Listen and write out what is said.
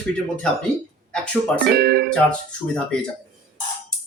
মিনিটের মধ্যে আপনি 100% চার্জ সুবিধা পেয়ে যাবেন।